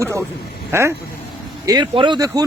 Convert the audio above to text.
হ্যাঁ, এরপরেও দেখুন।